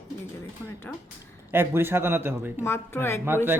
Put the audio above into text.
এই যে দেখুন, এটা 1 ভরি 7 আনাতে হবে এটা। মাত্র 1 ভরি।